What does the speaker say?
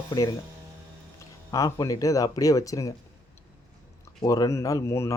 பண்ணிடுங்க. ஆஃப் பண்ணிவிட்டு அதை அப்படியே வச்சுருங்க. ஒரு 2 நாள் 3 நாள்.